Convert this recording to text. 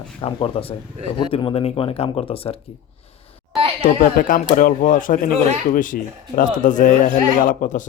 কাম করতেছে, তো ফুর্তির মধ্যে নিয়ে মানে কাম করতেছে আর কি। তো পেপে কাম করে অল্প, শয়তানি করে একটু বেশি। রাস্তাতে যায় হেলে আলাপ করতেছে।